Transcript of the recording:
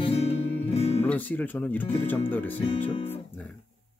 물론 C를 저는 이렇게도 잡는다 그랬어요. 그렇죠? 네.